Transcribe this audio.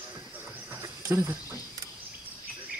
Sir.